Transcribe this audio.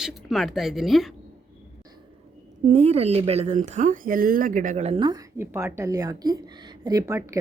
Shift ಮಾಡ್ತಾಯಿದ್ದೀನಿ. ನೀರಲ್ಲಿ ಬೆಳೆದಂತಹ ಎಲ್ಲ ಗಿಡಗಳನ್ನು ಈ ಪಾಟಲ್ಲಿ ಹಾಕಿ ರೀಪಾಟ್.